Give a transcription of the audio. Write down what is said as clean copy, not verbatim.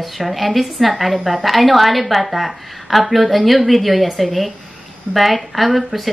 And this is not Alip Ba Ta. I know Alip Ba Ta upload a new video yesterday, but I will proceed.